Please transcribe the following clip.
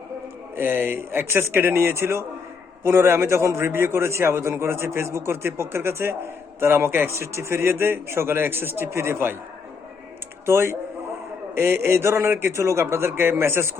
এই অ্যাক্সেস কেড়ে নিয়েছিল। পুনরায় আমি যখন রিভিউ করেছি, আবেদন করেছি ফেসবুক কর্তৃপক্ষের কাছে, তারা আমাকে অ্যাক্সেসটি ফিরিয়ে দেয়। সকালে অ্যাক্সেসটি ফিরিয়ে পাই। তো এই ধরনের কিছু লোক আপনাদেরকে মেসেজ।